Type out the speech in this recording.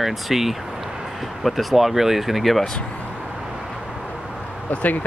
And see what this log really is going to give us. Let's take a